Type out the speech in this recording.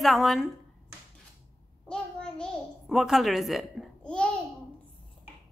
That one? What colour is it? Yes.